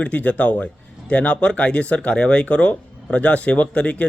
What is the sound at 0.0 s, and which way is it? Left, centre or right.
A man's voice, left.